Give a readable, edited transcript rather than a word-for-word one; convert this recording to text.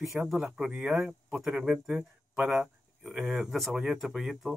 fijando las prioridades posteriormente para desarrollar este proyecto.